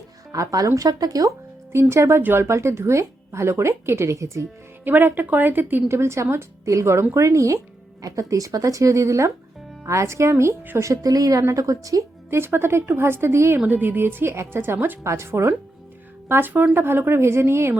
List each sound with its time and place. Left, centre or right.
0.3 s speech: right
0.8 s speech: right
1.7 s speech: right
4.8 s a woman's voice: right
5.9 s speech: right
11.0 s speech: right
11.5 s speech: right
12.3 s speech: right
13.7 s a woman's voice: right
15.0 s speech: right
16.3 s a woman's voice: right